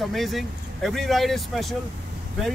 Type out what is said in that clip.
Amazing. Every ride is special. Very.